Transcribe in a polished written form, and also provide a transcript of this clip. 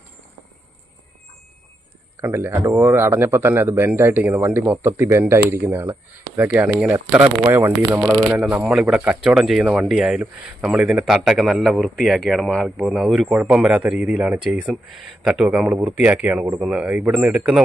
കണ്ടില്ലേ, ആ ഡോർ അടഞ്ഞപ്പോൾ തന്നെ അത് ബെൻഡായിട്ടിരിക്കുന്നത്, വണ്ടി മൊത്തത്തിൽ ബെൻഡായിരിക്കുന്നതാണ്. ഇതൊക്കെയാണ് ഇങ്ങനെ എത്ര പോയ വണ്ടി നമ്മളതുപോലെ തന്നെ നമ്മളിവിടെ കച്ചവടം ചെയ്യുന്ന വണ്ടിയായാലും നമ്മളിതിന്റെ തട്ടൊക്കെ നല്ല വൃത്തിയാക്കിയാണ് മാറി പോകുന്നത്. അതൊരു കുഴപ്പം വരാത്ത രീതിയിലാണ് ചേസും തട്ടുമൊക്കെ നമ്മൾ വൃത്തിയാക്കിയാണ് കൊടുക്കുന്നത്. ഇവിടുന്ന് എടുക്കുന്ന.